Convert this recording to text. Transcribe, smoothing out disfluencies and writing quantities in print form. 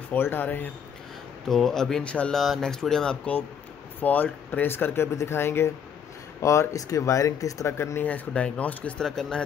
Fault आ रहे हैं। तो अभी इंशाल्लाह नेक्स्ट वीडियो में आपको फॉल्ट ट्रेस करके भी दिखाएंगे और इसकी वायरिंग किस तरह करनी है, इसको डायग्नोस्ट किस तरह करना है।